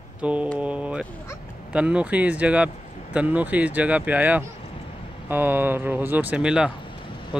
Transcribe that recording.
तो तन्नुखी इस जगह पे आया और हुज़ूर से मिला।